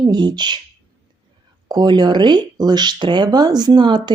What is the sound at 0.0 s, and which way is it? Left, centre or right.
Speech, centre.